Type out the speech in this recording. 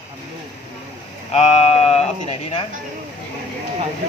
เอาสีไหนดีนะ